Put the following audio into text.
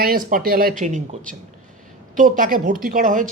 NIS পাটিয়ালায় training করছেন। তো তাকে ভর্তি করা হয়েছে।